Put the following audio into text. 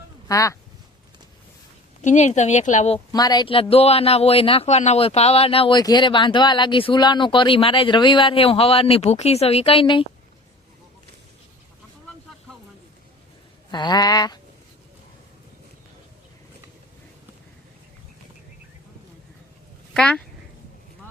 હા, કિને તમે એકલા હો, મારા એટલા દોવાના હોય, નાખવાના હોય, પાવાના હોય, ઘેરે બાંધવા લાગી, સુલાનું કરી. મારા જ રવિવાર છે, હું સવારની ભૂખી છું, ઈ કઈ નહીં. હા, કા?